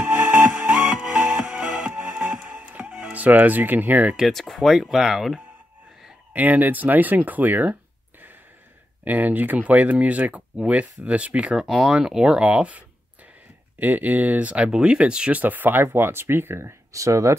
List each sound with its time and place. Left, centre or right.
0.0 s music: right
2.9 s speech: right
4.3 s speech: centre
6.3 s speech: right
9.0 s speech: right
11.5 s speech: centre; by 14.5 s right
14.5 s speech: centre
15.4 s speech: right
16.9 s speech: right